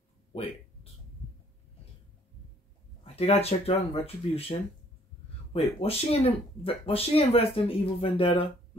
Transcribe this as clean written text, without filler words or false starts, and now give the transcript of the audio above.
Wait. I think I checked her out in Retribution. Wait, was she in Resident Evil Vendetta?